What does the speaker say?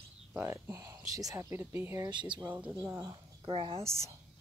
But she's happy to be here. She's rolled in the grass.